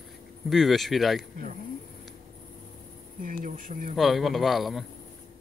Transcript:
Bűvös virág. Ja. Ilyen gyorsan jön. Valami van a vállamon.